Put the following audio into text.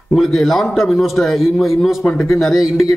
உங்களுக்கு long term இன்வெஸ்ட்மெண்ட்டுக்கு நிறைய indicate.